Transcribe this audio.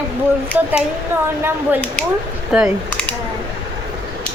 বলতো, তাই জন্য ওর নাম বোলপুর। তাই? হ্যাঁ।